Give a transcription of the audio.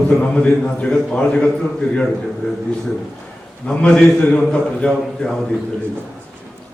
ನಮ್ಮ ದೇಶ, ನಾನು ಜಗತ್ತು ಭಾಳ ಜಗತ್ತು ತಿರುಗಾಡುತ್ತೇವೆ ಬೇರೆ ದೇಶದಲ್ಲಿ. ನಮ್ಮ ದೇಶದಲ್ಲಿರುವಂಥ ಪ್ರಜಾಪ್ರಭುತ್ವ ಯಾವ ದೇಶದಲ್ಲಿ ಇಲ್ಲ.